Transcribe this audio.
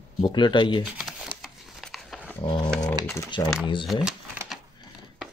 Booklet आई है और ये कुछ चाइनीज़ है।